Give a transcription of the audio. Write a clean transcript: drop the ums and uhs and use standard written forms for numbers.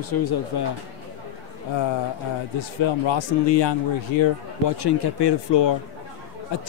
Producers of this film, Ross and Leanne, were here watching Café de Flore, a